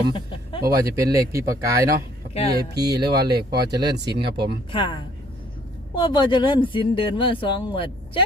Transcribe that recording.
บ่ว่าจะเป็นเลขพี่ประกายเนาะ ค่ะ VIP หรือว่าเลขพอเจริญศิลป์ครับผม ค่ะ ว่าบ่เจริญศิลป์เดินมาสองงวดจั